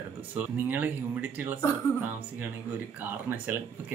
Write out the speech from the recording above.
So നിങ്ങൾ humidity ഉള്ള സ്ഥലത്ത് താമസിക്കുകയാണെങ്കിൽ ഒരു കാരണവശാലും ഇപ്പൊ.